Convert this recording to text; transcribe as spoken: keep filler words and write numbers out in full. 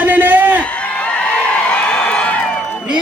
ನೀ.